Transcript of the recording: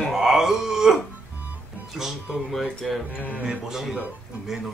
合う。ちゃんとうまいけん。梅干し、梅の。